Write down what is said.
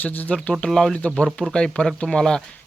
जर टोटल लावली तर भरपूर काही फरक तुम्हाला.